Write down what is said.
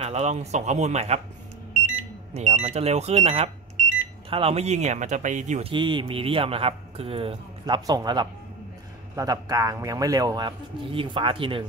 เราลองส่งข้อมูลใหม่ครับ นี่ครับมันจะเร็วขึ้นนะครับ ถ้าเราไม่ยิงเนี่ยมันจะไปอยู่ที่มีเดียมนะครับ คือรับส่งระดับกลางมันยังไม่เร็วครับยิงฟ้าทีหนึ่ง